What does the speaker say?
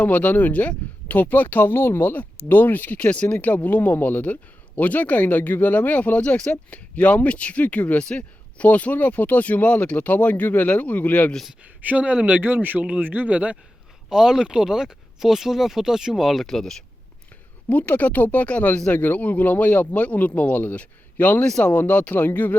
Başlamadan önce toprak tavlı olmalı. Don riski kesinlikle bulunmamalıdır. Ocak ayında gübreleme yapılacaksa yanmış çiftlik gübresi, fosfor ve potasyum ağırlıklı taban gübreleri uygulayabilirsiniz. Şu an elimde görmüş olduğunuz gübrede ağırlıklı olarak fosfor ve potasyum ağırlıklıdır. Mutlaka toprak analizine göre uygulama yapmayı unutmamalıdır. Yanlış zamanda atılan gübre